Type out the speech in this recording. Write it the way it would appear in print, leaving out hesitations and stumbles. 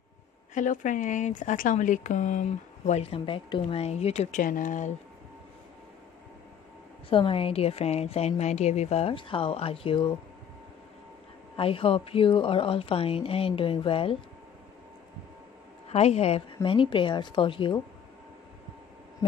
Hello friends, Assalamu alaikum. Welcome back to my YouTube channel. So my dear friends and my dear viewers, how are you? I hope you are all fine and doing well. I have many prayers for you.